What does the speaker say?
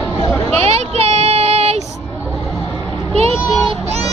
Kekes! Keke!